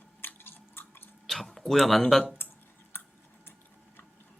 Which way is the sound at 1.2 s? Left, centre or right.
Centre.